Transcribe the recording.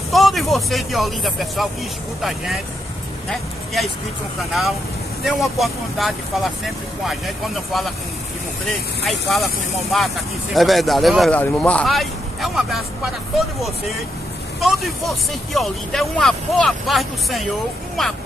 Todos vocês de Olinda, pessoal, que escuta a gente, né? Que é inscrito no canal, tem uma oportunidade de falar sempre com a gente. Quando não fala com o irmão Cleide, aí fala com o irmão Marco aqui sempre. É verdade, irmão Marco. Mas é um abraço para todos vocês de Olinda. É uma boa paz do Senhor, uma